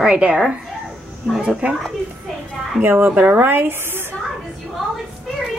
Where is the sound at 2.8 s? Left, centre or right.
Right.